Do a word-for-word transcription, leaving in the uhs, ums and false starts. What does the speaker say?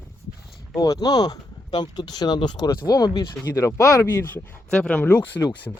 От, ну, там тут ще на одну скорость ВОМа більше, гідропар більше. Це прям люкс-люксінг.